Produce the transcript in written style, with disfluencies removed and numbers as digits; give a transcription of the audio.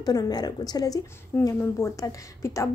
ነው የሚያደርጉን። ስለዚህ እኛ ምን በወጣን ቢጣ።